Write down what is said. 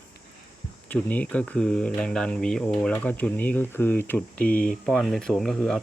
จุดนี้ก็คือแรงดัน VO แล้วก็จุดนี้ก็คือจุด D ป้อนเป็นศูนย์ก็คือเอา